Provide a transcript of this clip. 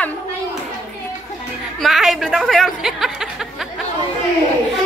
Ma-high blood ako sa'yo.